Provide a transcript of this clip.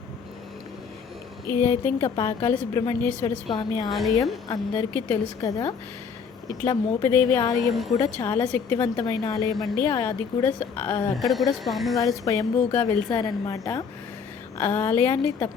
ఇదైతే ఇంకా పాకాల సుబ్రహ్మణ్యేశ్వర స్వామి ఆలయం అందరికీ తెలుసు కదా. ఇట్లా మోపిదేవి ఆలయం కూడా చాలా శక్తివంతమైన ఆలయం అండి. అది కూడా అక్కడ కూడా స్వామివారు స్వయంభూగా వెలిసారనమాట. ఆ ఆలయాన్ని.